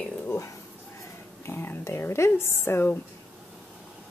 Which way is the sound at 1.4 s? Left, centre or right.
Left.